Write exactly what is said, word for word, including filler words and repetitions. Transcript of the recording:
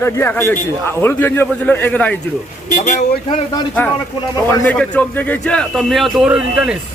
গিয়ে একা গেছে, আর হলুদ গেঞ্জি পরেছিল, একে দাঁড়িয়েছিল। তবে ওইখানে দাঁড়িয়ে ছিল অনেকক্ষণ আমার তোমার মেয়েকে চোখ দেখেছে তো মেয়ে দৌড়ে রিটার্ন এসছে।